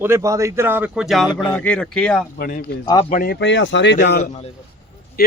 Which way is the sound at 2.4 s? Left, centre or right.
Left.